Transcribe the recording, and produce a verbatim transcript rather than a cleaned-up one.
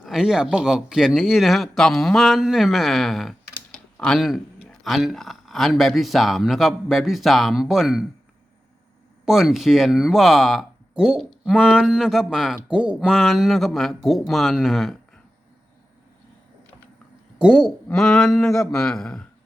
ไอ้เหี้ยพวกก็เขียนอย่างนี้นะฮะกำมันใช่ไหม อันอันอันแบบที่สามนะครับ แบบที่สามเปิ้น เปิ้นเขียนว่ากุมารนะครับอ่ากุมารนะครับอ่ากุมารนะฮะ กุมารนะครับอ่า